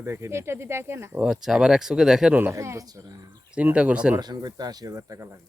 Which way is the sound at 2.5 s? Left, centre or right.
Right.